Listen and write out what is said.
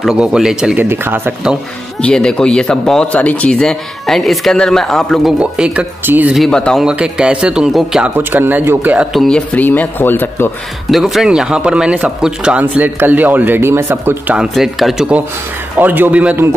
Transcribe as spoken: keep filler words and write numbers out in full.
लोगों को ले चल के दिखा सकता हूँ। ये देखो, ये सब बहुत सारी चीज़ें एंड इसके अंदर मैं आप लोगों को एक एक चीज़ भी बताऊंगा कि कैसे तुमको क्या कुछ करना है जो कि तुम ये फ्री में खोल सकते हो। देखो फ्रेंड, यहाँ पर मैंने सब कुछ ट्रांसलेट कर लिया, ऑलरेडी मैं सब कुछ ट्रांसलेट कर चुका हूँ और जो भी मैं तुमको।